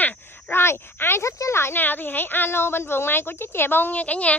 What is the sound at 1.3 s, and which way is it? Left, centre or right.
Speech, left.